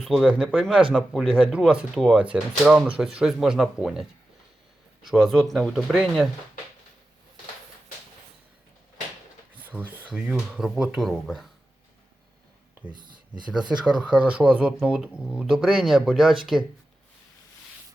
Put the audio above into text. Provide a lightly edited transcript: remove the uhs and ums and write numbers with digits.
Условиях не поймеш, на полі геть друга ситуація, але все одно щось можна поняти. Що азотне удобрення свою роботу робить. Тобто, якщо дасиш хорошо азотне удобрення, болячки.